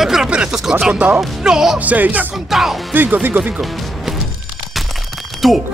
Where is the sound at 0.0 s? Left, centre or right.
Centre.